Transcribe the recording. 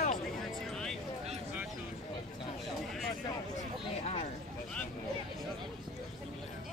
They are.